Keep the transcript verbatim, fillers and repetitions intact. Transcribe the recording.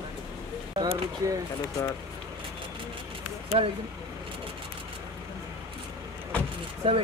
Sir रुकिए। Hello sir. Sir एकदम। Sir.